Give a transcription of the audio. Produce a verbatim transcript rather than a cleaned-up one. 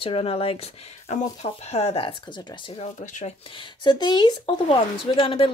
On her legs, and we'll pop her there because her dress is all glittery. So these are the ones we're going to be